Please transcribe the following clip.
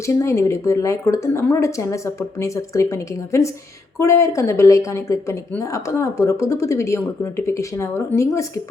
பிடிச்சிருந்தா இந்த வீடியோக்கு ஒரு லைக் கொடுத்து நம்மளோட சேனலை சப்போர்ட் பண்ணி சப்ஸ்கிரைப் பண்ணிக்கோங்க ஃப்ரெண்ட்ஸ். கூடவே இருக்க அந்த பெல் ஐக்கானை கிளிக் பண்ணிக்கோங்க. அப்போ தான் நான் போகிற புது புது வீடியோ உங்களுக்கு நோட்டிஃபிகேஷனாக வரும். நீங்களும் ஸ்கிப்.